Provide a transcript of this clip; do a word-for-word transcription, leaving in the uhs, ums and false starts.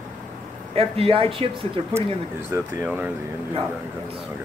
F D I chips that they're putting in the... Is that the owner of the Indian No. guy? Okay.